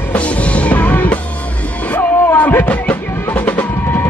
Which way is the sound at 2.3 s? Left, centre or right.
Left.